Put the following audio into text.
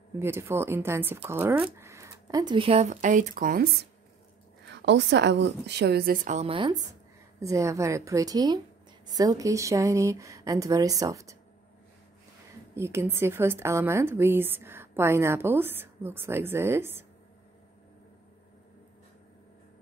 Beautiful intensive color. And we have 8 cones. Also, I will show you these elements. They are very pretty, silky, shiny, and very soft. You can see first element with pineapples, looks like this.